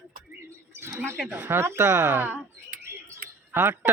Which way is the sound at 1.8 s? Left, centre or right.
Right.